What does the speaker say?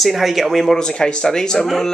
Seeing how you get on with your models and case studies, and we'll